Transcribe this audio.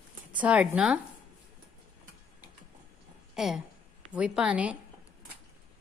It's hard, no? Eh, vuoi pane?